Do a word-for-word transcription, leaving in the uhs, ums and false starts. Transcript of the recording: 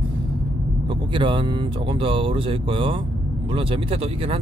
벚꽃길은 조금 더 어우러져 있고요. 물론 저 밑에도 있긴 한데.